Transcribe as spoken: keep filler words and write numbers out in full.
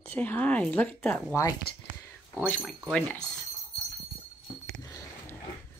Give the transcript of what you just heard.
Say hi. Look at that white. Oh, my goodness.